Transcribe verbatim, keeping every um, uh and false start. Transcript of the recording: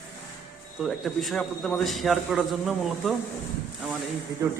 তো একটা বিষয় আপনাদের মাঝে শেয়ার করার জন্য মূলত আমার এই ভিডিওটি।